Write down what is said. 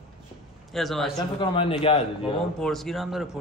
یه از اصلا فکر کنم من نگه دادی. بابا اون پرزگیر هم داره.